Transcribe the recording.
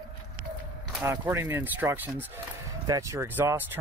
According to the instructions, that's your exhaust.